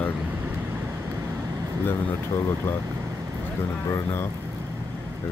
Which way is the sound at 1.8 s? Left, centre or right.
Left.